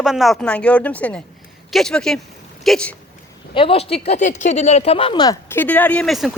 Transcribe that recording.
Arabanın altından gördüm seni. Geç bakayım. Geç. Evoş, dikkat et kedilere, tamam mı? Kediler yemesin.